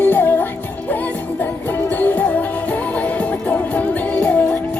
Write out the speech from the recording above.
왜 자꾸 날 흔들어? 나만 보면 또 흔들려.